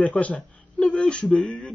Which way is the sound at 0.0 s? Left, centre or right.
Centre.